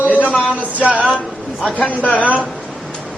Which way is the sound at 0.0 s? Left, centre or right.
Right.